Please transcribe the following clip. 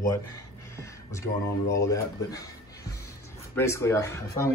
What was going on with all of that, but basically I finally